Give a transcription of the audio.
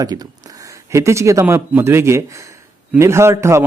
ಆಗಿದ್ರು. ಇತ್ತೀಚೆಗೆ ತಮ್ಮ ಮದುವೆಗೆ ನಿಲ್ಹಾರ್ಟ್.